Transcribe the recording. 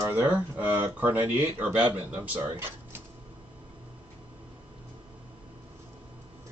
There. Kar 98, or Badminton, I'm sorry.